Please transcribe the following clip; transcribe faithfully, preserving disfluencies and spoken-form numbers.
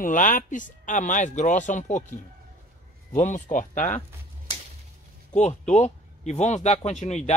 Um lápis a mais grossa um pouquinho. Vamos cortar. Cortou e vamos dar continuidade.